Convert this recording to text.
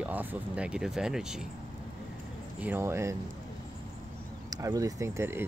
Off of negative energy, you know, and I really think that